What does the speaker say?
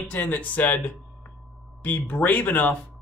LinkedIn that said, be brave enough